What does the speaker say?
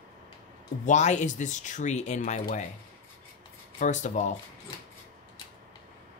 Why is this tree in my way? First of all.